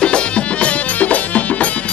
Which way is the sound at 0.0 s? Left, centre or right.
Left.